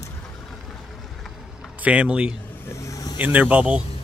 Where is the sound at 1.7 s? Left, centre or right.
Right.